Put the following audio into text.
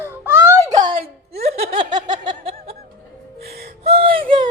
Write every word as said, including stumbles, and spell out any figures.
Oh my God! Oh my God!